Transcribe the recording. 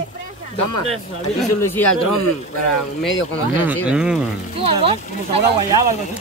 Toma, aquí se lo decía al dron para medio conocer así. Como sabor a guayaba, algo así.